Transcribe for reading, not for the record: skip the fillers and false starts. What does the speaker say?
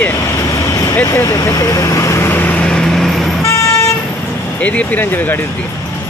ফেতে ফেতে এইদিকে পিরান যাবে গাড়ির দিকে।